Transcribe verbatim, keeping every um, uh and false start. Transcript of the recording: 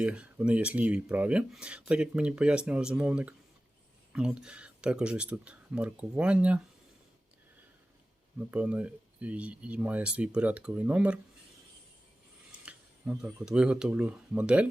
Вони є ліві і праві, так як мені пояснював замовник. От. Також ось тут маркування. Напевно, і, і має свій порядковий номер. Отак от виготовлю модель.